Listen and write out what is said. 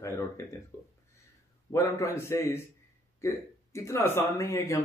Thyroid कहते हैं इसको। What I'm trying to say is कि इतना आसान नहीं है कि हम।